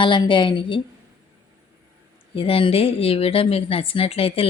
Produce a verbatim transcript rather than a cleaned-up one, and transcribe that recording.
అండి ఆయనకి. ఇదండి ఈ వీడియో మీకు నచ్చినట్లయితే.